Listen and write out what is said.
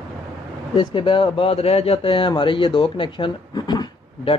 इसके बाद रह जाते हैं हमारे ये दो कनेक्शन।